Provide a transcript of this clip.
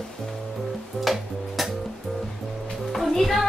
お兄さん。